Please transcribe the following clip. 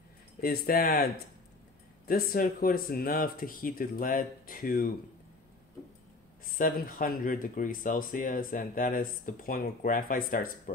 Is that this circuit is enough to heat the lead to 700 degrees Celsius, and that is the point where graphite starts burning.